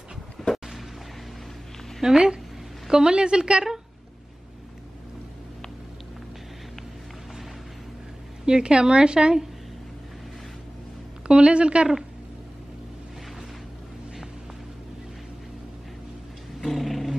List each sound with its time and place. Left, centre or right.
0.4 s a sound: centre
2.0 s a woman's voice: centre
8.5 s a woman's voice: right
11.2 s a woman's voice: right
16.6 s dog: centre